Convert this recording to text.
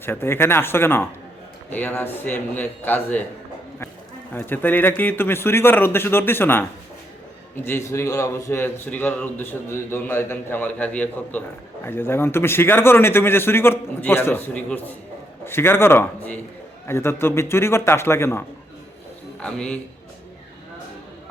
আচ্ছা, তো এখানে আসছো কেন? এখানে আসছি এমনি কাজে। আচ্ছা, তাহলে এটা কি তুমি চুরি করার উদ্দেশ্যে দৌড় দিছো না? জি, চুরি করা অবশ্যই, চুরি করার উদ্দেশ্যে যদি দৌড় না দিতাম কি আমার খাতিয়ে করতো? আচ্ছা, যখন তুমি স্বীকার করোনি তুমি যে চুরি করছো? জি, আমি চুরি করছি। স্বীকার করো? জি। আচ্ছা, তো তুমি চুরি করতে আসলা কেন? আমি।